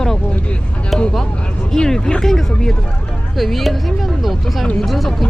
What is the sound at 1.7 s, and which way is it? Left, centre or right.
Speech, centre.